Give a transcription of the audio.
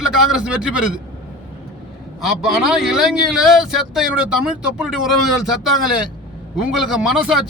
காங்கிரஸ் வெற்றி பெறுது. அப்ப ஆனால் இலங்கையில் செத்த என்னுடைய தமிழ் தொப்புளுடைய உறவுகள் செத்தாங்களே, உங்களுக்கு மனசாட்சி.